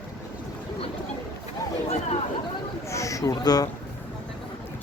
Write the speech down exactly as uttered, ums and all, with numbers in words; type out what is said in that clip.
Şurada.